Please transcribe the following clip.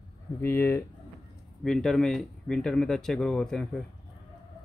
क्योंकि ये विंटर में तो अच्छे ग्रो होते हैं फिर।